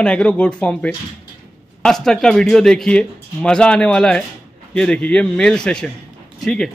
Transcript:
Agro goat farm पे। आज तक का वीडियो देखिए, मज़ा आने वाला है। ये देखिए, ये मेल सेशन, ठीक है।